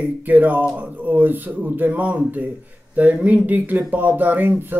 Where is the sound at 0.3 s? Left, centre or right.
Right.